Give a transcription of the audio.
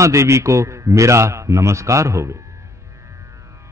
देवी को मेरा नमस्कार होवे।